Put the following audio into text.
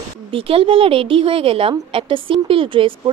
বিকেলবেলা রেডি হয়ে গেলাম একটা সিম্পল ড্রেস পরে।